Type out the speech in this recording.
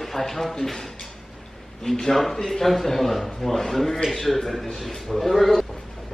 I chunked it. You jumped it? Chunked it. Hold on, hold on. Let me make sure that this shit's closed.